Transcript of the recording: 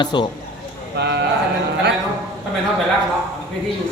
โศก ทำไมต้องไปรับเนาะวิธีอยู่